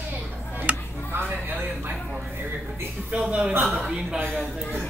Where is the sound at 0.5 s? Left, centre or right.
Right.